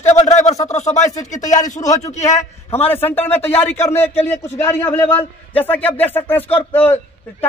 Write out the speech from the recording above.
Constable driver 1722 seat की तैयारी शुरू हो चुकी है। हमारे सेंटर में तैयारी करने के लिए कुछ गाड़ियां अवेलेबल, जैसा कि आप देख सकते हैं स्कॉर्पियो।